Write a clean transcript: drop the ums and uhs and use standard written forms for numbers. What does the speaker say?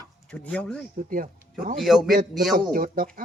ชุดเดียวเลย ชุดเดียว ชุดเดียวเม็ดเดียว บ่ต้องจดดอก